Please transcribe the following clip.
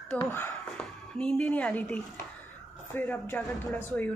तो नींद ही नहीं आ रही थी, फिर अब जाकर थोड़ा सोई हूँ।